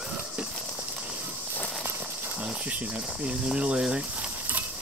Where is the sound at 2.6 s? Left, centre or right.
Right.